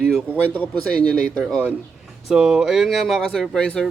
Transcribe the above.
Kukwento ko po sa inyo later on. So, ayun nga mga ka-surprise.